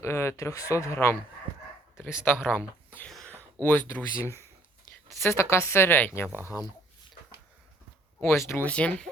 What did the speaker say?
300 грам. 300 грам. Ось, друзі. Це така середня вага. Ось, друзі.